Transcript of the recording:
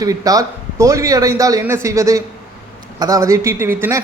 விட்டால் தோல்வி அடைந்தால் என்ன செய்வது? அதாவது டிடிவி.